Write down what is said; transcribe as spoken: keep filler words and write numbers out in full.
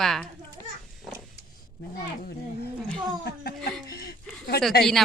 ป่า ไม่หอยอื่น เสือกีนา.